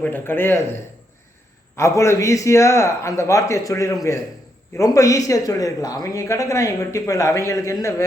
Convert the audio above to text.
போயிட்டேன். கிடையாது. அவ்வளோ ஈஸியாக அந்த வார்த்தையை சொல்லிட முடியாது. ரொம்ப ஈஸியாக சொல்லியிருக்கலாம். அவங்க கிடக்குறாங்க வெட்டி போயில, அவங்களுக்கு என்ன?